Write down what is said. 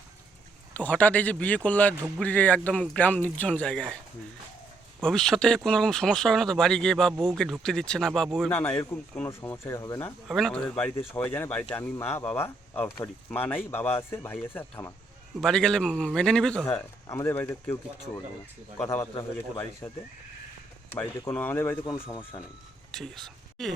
তো হঠাৎ এই যে বিয়ে করলা ধূপগুড়ির এই একদম গ্রাম নির্জন জায়গায়, ভবিষ্যতে কোনো রকম সমস্যা হবে না তো বাড়ি গিয়ে, বা বউকে ঢুকতে দিচ্ছে না বা বউ? না না, এরকম কোনো সমস্যাই হবে না। হবে না তো? আমাদের বাড়িতে সবাই জানে, বাড়িতে আমি, মা, বাবা, সরি মা নাই, বাবা আছে, ভাই আছে আর ঠামা। বাড়ি গেলে মেনে নিবে তো? হ্যাঁ, আমাদের বাড়িতে কেউ কিচ্ছু বলবে না, কথাবার্তা হয়ে গেছে বাড়ির সাথে, আমাদের বাড়িতে কোনো সমস্যা নেই। ঠিক আছে।